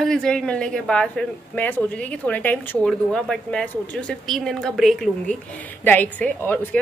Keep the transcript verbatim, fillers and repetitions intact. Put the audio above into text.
Result मिलने के बाद फिर मैं सोच रही थी कि थोड़ा टाइम छोड़ दूंगा, बट मैं सोच रही हूँ सिर्फ तीन दिन का ब्रेक लूँगी डाइट से और उसके।